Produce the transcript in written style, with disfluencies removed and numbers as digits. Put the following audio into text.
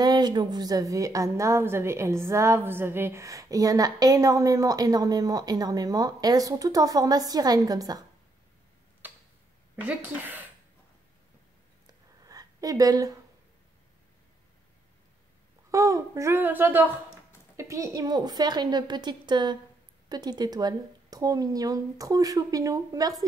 Neige, donc vous avez Anna, vous avez Elsa, vous avez... Il y en a énormément, énormément, énormément. Et elles sont toutes en format sirène comme ça. Je kiffe. Et belle. Oh, j'adore. Et puis, ils m'ont offert une petite étoile. Trop mignonne, trop choupinou. Merci.